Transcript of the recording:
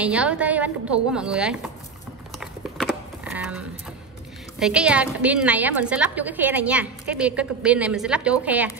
Nhớ tới bánh trung thu quá mọi người ơi. Thì cái pin này á, mình sẽ lắp vô cái khe này nha. Cái cục pin này mình sẽ lắp vô khe.